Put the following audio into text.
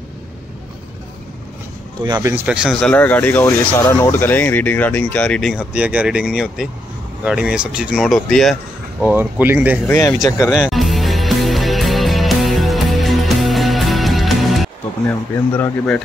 तो यहाँ पे इंस्पेक्शन चल रहा है गाड़ी का और ये सारा नोट करेंगे, रीडिंग राडिंग क्या रीडिंग होती है क्या रीडिंग नहीं होती गाड़ी में, ये सब चीज़ नोट होती है। और कूलिंग देख रहे हैं, अभी चेक कर रहे हैं। तो अपने यहाँ पे अंदर आके बैठे।